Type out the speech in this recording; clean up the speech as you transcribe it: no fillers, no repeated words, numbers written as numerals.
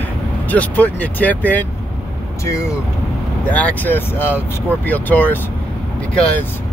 Just putting the tip in to the axis of Scorpio Taurus because